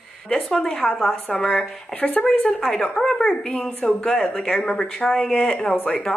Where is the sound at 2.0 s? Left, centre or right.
Left.